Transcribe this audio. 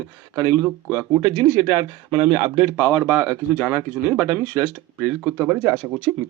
কারণ এগুলো তো কোর্টের জিনিস, এটা আর মানে আমি আপডেট পাওয়ার বা কিছু জানার কিছু নেই, বাট আমি জাস্ট প্রেডিক্ট করতে পারি যে আশা করছি।